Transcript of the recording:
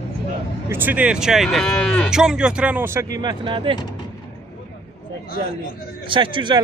Üçü də erkəkdir. Kom götürən olsa qiyməti nədir? 850. 850.